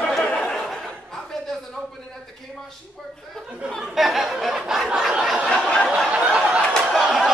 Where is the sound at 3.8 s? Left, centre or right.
Centre.